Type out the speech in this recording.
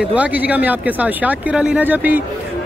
दुआ कीजिएगा। मैं आपके साथ शाकिर अली नजफी।